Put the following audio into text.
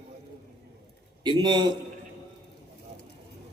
ഇന്ന്.